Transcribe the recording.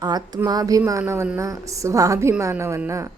ಆತ್ಮಾಭಿಮಾನವನ್ನು, ಸ್ವಾಭಿಮಾನವನ್ನು.